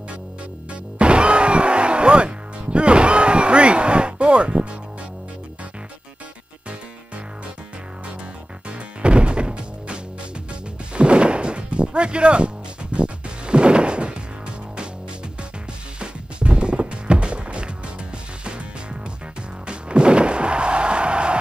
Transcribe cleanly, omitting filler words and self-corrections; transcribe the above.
1, 2, 3, 4. Break it up.